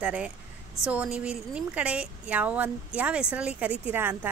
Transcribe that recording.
So ನೀವು ಇಲ್ಲಿ ನಿಮ್ಮ ಕಡೆ ಯಾವ ಹೆಸರಲ್ಲಿ ಕರಿತೀರಾ ಅಂತ.